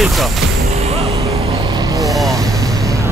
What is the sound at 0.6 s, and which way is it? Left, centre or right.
Vehicle, centre.